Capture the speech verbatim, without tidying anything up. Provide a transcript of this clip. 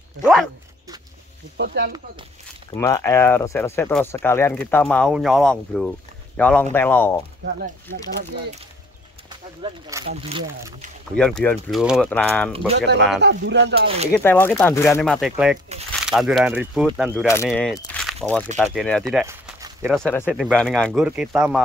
Keluar. Gemak eh, resik-resik terus sekalian kita mau nyolong, Bro. Nyolong telo. Gak, nek nek kalau iki tanduran. Guyon-guyon, Bro, mbok tenan, mbok pikir tenan. Tanduran soalnya. Iki telo iki tandurane mate klek. Tanduran ribut, tandurane bawa sekitar kene. Jadi nek resik-resik timbangane nganggur kita mau.